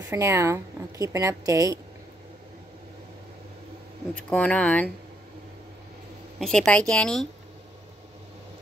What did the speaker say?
For now, I'll keep an update. What's going on? I say bye, Danny.